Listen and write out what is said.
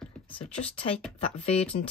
So just take that Verdant